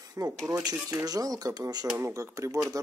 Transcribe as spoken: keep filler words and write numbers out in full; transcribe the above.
Ну, курочить их жалко, потому что, ну, как прибор.